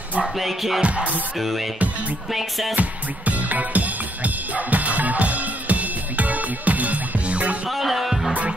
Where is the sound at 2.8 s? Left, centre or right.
Right.